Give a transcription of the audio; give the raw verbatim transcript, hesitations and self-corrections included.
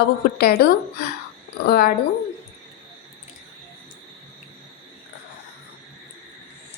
బాబు పుట్టాడు వాడు.